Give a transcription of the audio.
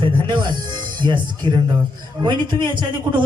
धन्यवाद. यस किरण राव. वहिनी, तुम्ही याच्या आधी कुठं?